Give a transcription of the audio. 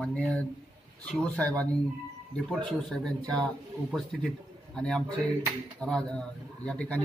माननीय शिवसाहेब आणि डेप्युटी शिवसाहेब यांच्या उपस्थितीत आणि आमचे या ठिकाणी.